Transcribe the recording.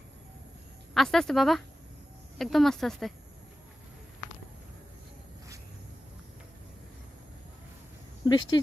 আস্তে আস্তে বাবা, একদম আস্তে আস্তে। বৃষ্টির।